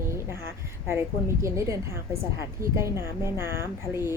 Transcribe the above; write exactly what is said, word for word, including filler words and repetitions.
นี้นะคะ หลายๆคนมีเกณฑ์ได้เดินทางไปสถานที่ใกล้น้ำแม่น้ำทะเล